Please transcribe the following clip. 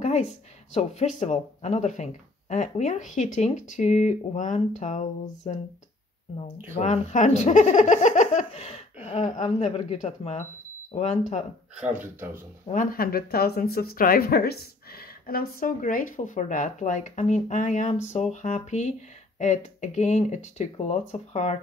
Guys, so first of all, another thing. We are hitting to 1,000, no, 100. I'm never good at math. 100,000. 100,000 subscribers. And I'm so grateful for that. Like, I mean, I am so happy. It, again, it took lots of hard